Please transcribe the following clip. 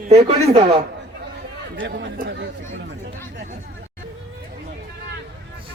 19 धावा.